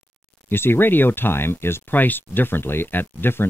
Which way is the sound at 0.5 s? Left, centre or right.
Left.